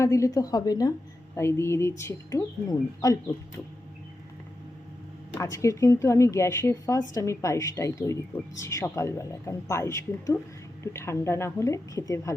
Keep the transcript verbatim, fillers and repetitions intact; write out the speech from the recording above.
দিলে তো হবে না, তাই দিয়ে দিচ্ছি একটু নুন, অল্প একটু। আজকের কিন্তু আমি গ্যাসে ফার্স্ট আমি পায়েসটাই তৈরি করছি সকালবেলা, কারণ পায়েস কিন্তু একটু ঠান্ডা না হলে খেতে ভালো।